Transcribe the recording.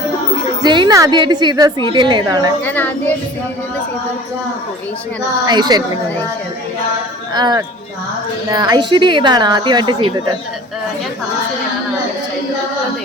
ജെയിൻ ആദ്യമായിട്ട് ചെയ്ത സീരിയൽ ഏതാണ്? ഞാൻ ആദ്യമായിട്ട് സീരിയൽ ചെയ്തത് ഏഷ്യാനെറ്റ്. ഐശ്വര്യ. ഐശ്വര്യ ഏതാണ് ആദ്യമായിട്ട് ചെയ്തത്? ഞാൻ തമിഴ് സീരിയലാണ് ആദ്യം ചെയ്തത്.